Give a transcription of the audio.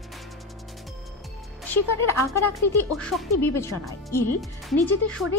শিকারের আকার, আকৃতি ও শক্তি বিবেচনায় ইল নিজেদের শরীর।